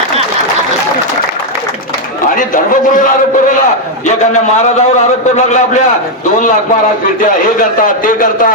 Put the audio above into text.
आणि धर्मगुरूवर आरोप करू लागला, एखाद्या महाराजावर आरोप करू लागला. आपल्या 2 लाख महाराज फिरत्या, हे करता ते करता.